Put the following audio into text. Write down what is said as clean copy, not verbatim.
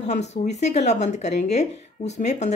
हम सुई से गला बंद करेंगे उसमें 15।